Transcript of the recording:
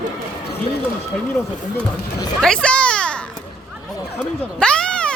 민희정이 잘 밀어서 공격을 안 주고. 나이스! 다 밀잖아. 나!